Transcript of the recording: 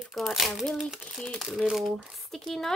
We've got a really cute little sticky note.